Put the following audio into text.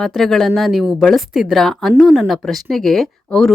ಪಾತ್ರೆಗಳನ್ನು ನೀವು ಬಳಸ್ತಿದ್ರಾ ಅನ್ನೋ ನನ್ನ ಪ್ರಶ್ನೆಗೆ ಅವರು.